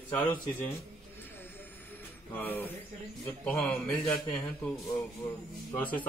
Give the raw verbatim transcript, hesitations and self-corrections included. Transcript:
चारों चीज़ें जब मिल जाते हैं तो प्रोसेस।